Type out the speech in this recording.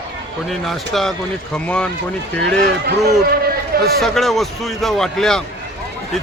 कोणी नाश्ता, कोणी खमण, कोणी केळे, फ्रूट, हे सगळ्या वस्तू इथं वाटल्या.